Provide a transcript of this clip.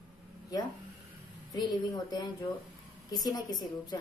या free living होते हैं जो किसी न किसी रूप से।